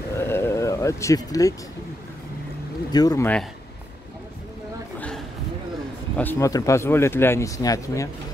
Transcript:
Чифтлик Гюрме. Посмотрим, позволят ли они снять мне.